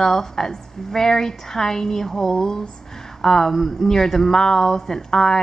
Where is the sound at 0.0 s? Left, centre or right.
Centre.